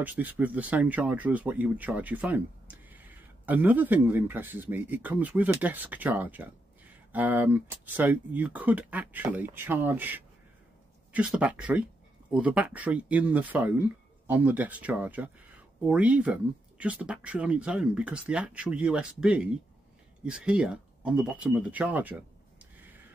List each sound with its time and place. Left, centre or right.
0.0 s speech: centre